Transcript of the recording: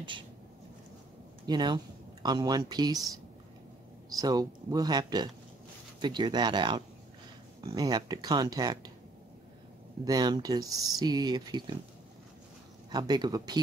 You know, on one piece. So we'll have to figure that out. I may have to contact them to see if you can, how big of a piece.